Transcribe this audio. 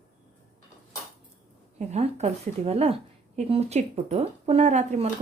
ಈಗ ಕಲಸಿದ್ದೀವಲ್ಲ, ಈಗ ಮುಚ್ಚಿಟ್ಬಿಟ್ಟು ಪುನಃ ರಾತ್ರಿ ಮಲ್ಕೊ.